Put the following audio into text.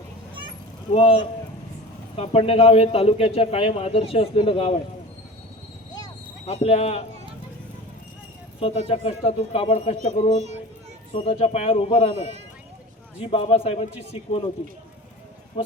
व कापडणे गाव हे तालुक्याच्या कायम आदर्श असलेलं गाव आहे. आपल्या स्वतःच्या कष्टातून काबाड कष्ट करून स्वतःच्या पायावर उभं राहणं जी बाबासाहेबांची शिकवण होती. व